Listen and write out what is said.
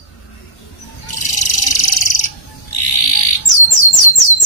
(no speech)